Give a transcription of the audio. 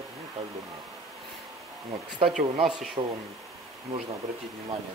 Ну, как бы нет. Вот. Кстати, у нас еще вон, можно обратить внимание.